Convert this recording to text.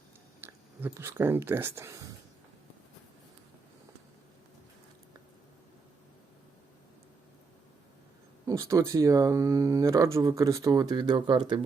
Запускаємо тест. Ну, в стоці я не раджу використовувати відеокарти.